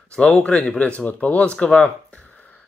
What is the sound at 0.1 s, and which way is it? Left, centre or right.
Speech, left.